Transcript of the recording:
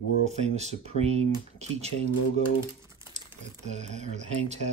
World famous Supreme keychain logo, got the hang tag.